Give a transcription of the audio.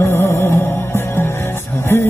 작은.